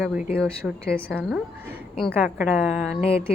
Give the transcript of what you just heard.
Video shoot చేశాను. ఇంకా అక్కడ నేతి.